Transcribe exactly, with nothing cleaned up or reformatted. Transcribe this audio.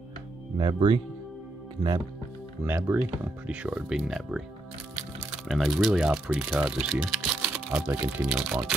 Gnabry? Gnab, Gnabry? I'm pretty sure it'd be Gnabry. And they really are pretty cards this year. I hope they continue it like